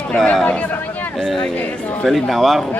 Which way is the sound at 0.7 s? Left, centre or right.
Left.